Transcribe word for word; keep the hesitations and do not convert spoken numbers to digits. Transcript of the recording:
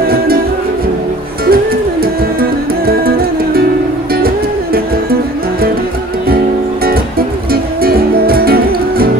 (no speech)